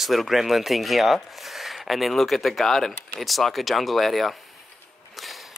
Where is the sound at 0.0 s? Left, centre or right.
Centre.